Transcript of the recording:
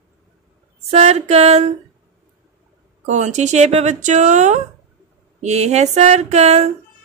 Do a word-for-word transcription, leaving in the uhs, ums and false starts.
Circle. कौन सी shape है बच्चों? ये है सर्कल।